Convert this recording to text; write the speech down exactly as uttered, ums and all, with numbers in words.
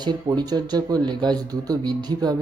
গাছের পরিচর্যা করলে গাছ দ্রুত বৃদ্ধি পাবে।